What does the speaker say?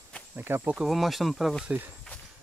Daqui a pouco eu vou mostrando pra vocês.